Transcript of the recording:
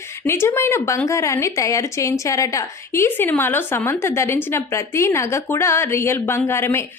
నిజమైన బంగారాన్ని తయారు చేయించారట. ఈ సినిమాలో సమంత ధరించిన ప్రతి నగ కూడా రియల్ బంగారమే.